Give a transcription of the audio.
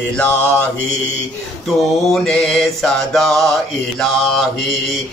इलाही तूने सदा इलाही।